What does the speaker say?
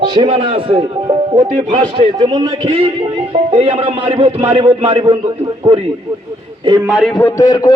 সীমানা আছে। অতি ফার্স্টে যেমন নাকি এই আমরা মারিফত মারিফত মারিফত করি, এই মারিফতের।